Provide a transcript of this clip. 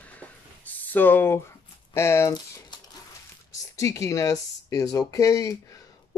So, and stickiness is okay.